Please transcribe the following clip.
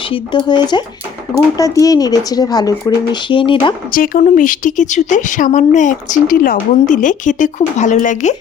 সিদ্ধ হয়ে যায়। গুড়টা দিয়ে নেড়েচেড়ে ভালো করে মিশিয়ে নিলাম। যে কোনো মিষ্টি কিছুতে সামান্য এক চিমটি লবণ দিলে খেতে খুব ভালো লাগে।